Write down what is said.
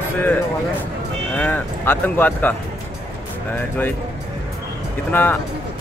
आतंकवाद का जो एक इतना।